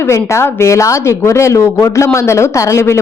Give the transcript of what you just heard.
వెంట వేలాది గొర్రెలు, గొడ్ల మందలు తరలి.